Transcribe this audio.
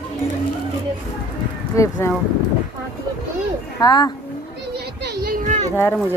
Clips हैं वो। हाँ इधर मुझे।